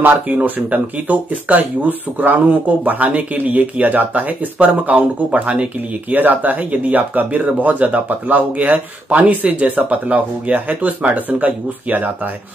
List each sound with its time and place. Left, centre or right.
0.7 s speech: right